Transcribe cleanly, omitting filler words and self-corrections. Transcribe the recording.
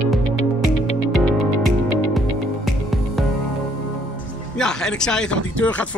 Ja, en ik zei het al, die deur gaat voor.